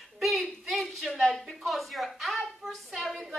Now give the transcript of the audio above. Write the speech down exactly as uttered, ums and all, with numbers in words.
Be vigilant, because your adversary, the